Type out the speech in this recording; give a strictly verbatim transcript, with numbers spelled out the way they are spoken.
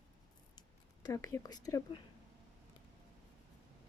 Так, якось треба.